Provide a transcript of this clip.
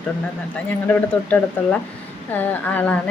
ഉണ്ടായിരുന്നു കേട്ടോ. ഞങ്ങളുടെ ഇവിടെ തൊട്ടടുത്തുള്ള ആളാണ്.